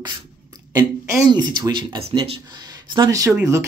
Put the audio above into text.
in any situation a snitch. It's not necessarily